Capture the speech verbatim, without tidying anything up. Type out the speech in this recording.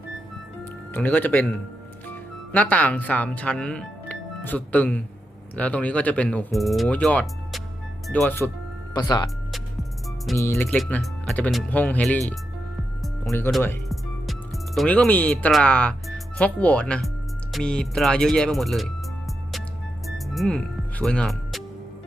ตรงนี้ก็จะเป็น หน้าต่างสามชั้น สุดตึง แล้วตรงนี้ก็จะเป็นโอ้โหยอด ยอดสุดปราสาท มีเล็กๆนะ อาจจะเป็นห้องแฮร์รี่ ตรงนี้ก็ด้วย ตรงนี้ก็มีตราฮอกวอตส์นะ มีตราเยอะแยะไปหมดเลย อืม สวยงาม